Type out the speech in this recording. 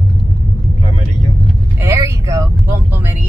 Ramerillo. There you go. Bon.